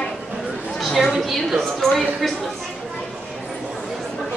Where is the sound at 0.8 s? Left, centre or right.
Centre.